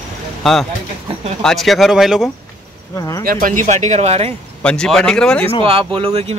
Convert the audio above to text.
हाँ आज क्या खा रहे हो भाई लोगों? यार पंजी पार्टी करवा रहे हैं। पंजी पार्टी करवा रहे हैं? जिसको आप बोलोगे कि।